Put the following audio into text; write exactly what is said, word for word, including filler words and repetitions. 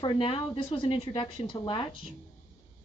For now, this was an introduction to Latch.